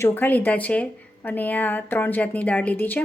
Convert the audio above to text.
ચોખા લીધા છે અને આ ત્રણ જાતની દાળ લીધી છે.